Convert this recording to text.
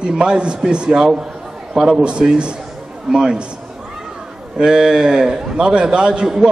E mais especial para vocês, mães. Na verdade, o